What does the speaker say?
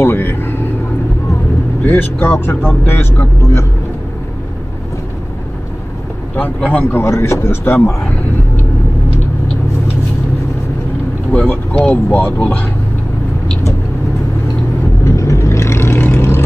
Oli. Tiskaukset on tiskattu ja tää on kyllä hankala risteys tämä. Tulevat kovaa tuolta.